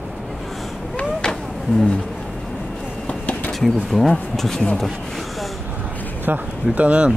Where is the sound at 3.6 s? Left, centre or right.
Centre.